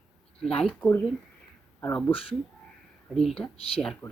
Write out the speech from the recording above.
Like করবেন আর অবশ্যই রিলটা share করবেন।